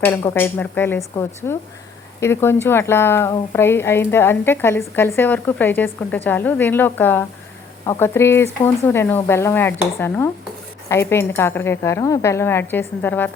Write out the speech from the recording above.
ఇంకొక 5 మిరపకాయలు వేసుకోవచ్చు. ఇది కొంచెం అట్లా ఫ్రై అయింది అంటే కలిసే వరకు ఫ్రై చేసుకుంటే చాలు. దీనిలో ఒక 3 స్పూన్స్ నేను బెల్లం యాడ్ చేశాను. అయిపోయింది కాకరకాయ కారం. బెల్లం యాడ్ చేసిన తర్వాత.